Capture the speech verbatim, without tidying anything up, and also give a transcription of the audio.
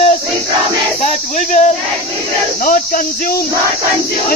We promise that we will, that we will not consume, not consume.